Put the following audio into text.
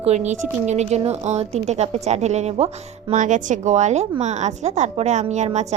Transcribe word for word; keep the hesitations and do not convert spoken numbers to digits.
করে নিয়েছি, তিনজনের জন্য তিনটে কাপে চা ঢেলে নেব। মা গেছে গোয়ালে, মা আসলে তারপরে আমি আর মা চা।